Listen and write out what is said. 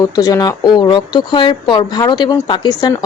উত্তেজনা ও রক্তক্ষয়ের পর ভারত এবং পাকিস্তান।